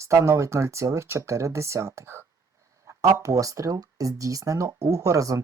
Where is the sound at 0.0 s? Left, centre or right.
Right.